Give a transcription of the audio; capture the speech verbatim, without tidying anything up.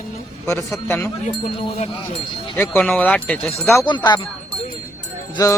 परत सत्त्याण्णव. एकोणनव्वद अठ्ठेचाळीस. एकोणनव्वद अठ्ठेचाळीस. गाव कोणता? ज.